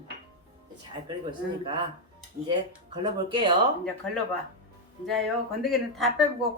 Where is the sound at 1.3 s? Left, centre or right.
Centre.